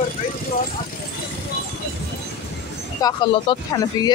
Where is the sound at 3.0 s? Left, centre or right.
Centre.